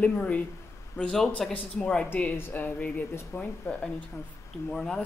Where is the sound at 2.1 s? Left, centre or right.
Left; by 5.0 s centre.